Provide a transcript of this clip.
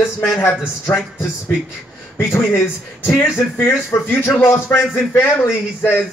This man had the strength to speak. Between his tears and fears for future lost friends and family, he says,